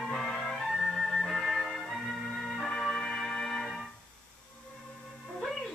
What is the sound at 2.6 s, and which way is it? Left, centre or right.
Music, centre.